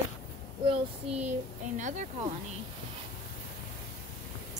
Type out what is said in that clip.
We'll see another colony.